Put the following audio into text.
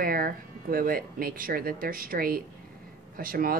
Glue it, make sure that they're straight, push them all